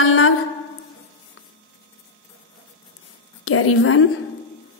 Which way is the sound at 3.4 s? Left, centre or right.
Left.